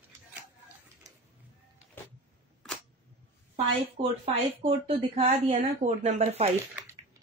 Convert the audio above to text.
5 code, 5 code तो दिखा दिया ना, कोड नंबर 5।